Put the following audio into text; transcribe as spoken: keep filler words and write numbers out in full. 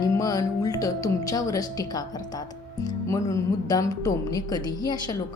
मन उलट तुमच्यावरच टीका करतात. म्हणून मुद्दाम टोमणे कधीही अशा लोकांना.